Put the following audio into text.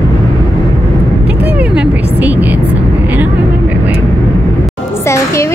I think I remember seeing it somewhere. I don't remember where. So here